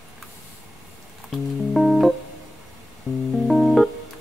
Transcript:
(no speech)